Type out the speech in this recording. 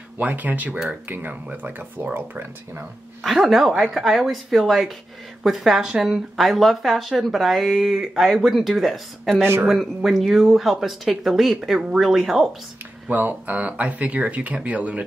Why can't you wear gingham with like a floral print, you know? I don't know. I always feel like with fashion, I love fashion, but I wouldn't do this. And then when you help us take the leap, it really helps. Well, I figure if you can't be a lunatic